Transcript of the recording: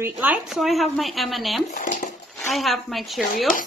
Light. So I have my M&M's, I have my Cheerios.